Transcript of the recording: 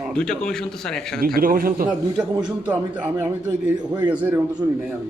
দুইটা কমিশন তো স্যার একসাথে দুইটা কমিশন তো না, দুইটা কমিশন তো আমি তো হয়ে গেছে এরকম তো শুনি নাই আমি।